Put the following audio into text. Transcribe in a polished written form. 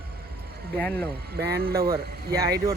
Band lover. Band lover या आयडीवर.